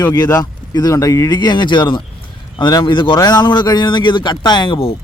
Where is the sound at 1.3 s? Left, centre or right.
Left.